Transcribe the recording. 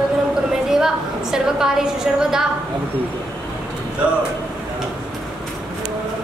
कुरु मे देवा सर्वकार्येषु सर्वदा। अब ठीक है।